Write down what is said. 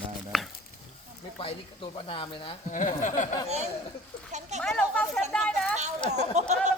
ได้ ไม่ไปนี่โดนประนามเลยนะ ไม่เราเข้าแคมป์ได้นะ เออเรา